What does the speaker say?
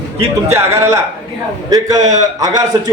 की तुमच्या आगाराला एक आगार सचिव.